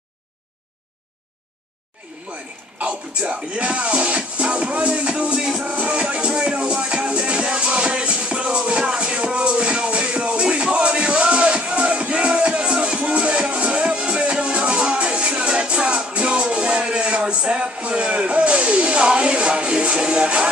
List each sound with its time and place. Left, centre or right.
2.3 s a sound: right
3.2 s speech: right
5.4 s music: centre
5.7 s music: right